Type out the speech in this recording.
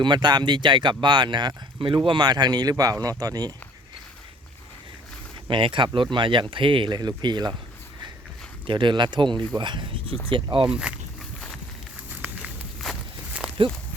มาตามดีใจกลับบ้านนะฮะไม่รู้ว่ามาทางนี้หรือเปล่าเนาะตอนนี้ แหมขับรถมาอย่างเท่เลยลูกพี่เรา เดี๋ยวเดินลัดทุ่งดีกว่าขี้เกียจอ้อม ฮึบ